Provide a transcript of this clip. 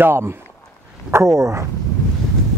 Dam crore.